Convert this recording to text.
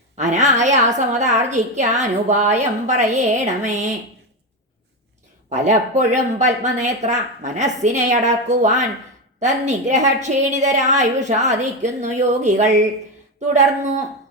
അനായാസമതാർജിക്കാനുപായം പറയേണമേ. പലപ്പോഴും പത്മനേത്ര മനസ്സിനെ അടക്കുവാൻ തന്നിഗ്രഹക്ഷീണിതരായി വിഷാദിക്കുന്നു യോഗികൾ. തുടർന്നു.